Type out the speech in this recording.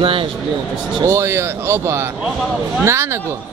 Знаешь, блин, это сейчас. Ой, ой, опа. На ногу.